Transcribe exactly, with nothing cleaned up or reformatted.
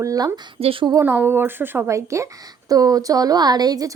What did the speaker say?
বললাম যে শুভ নববর্ষ সবাইকে। তো চলো, আর এই যে।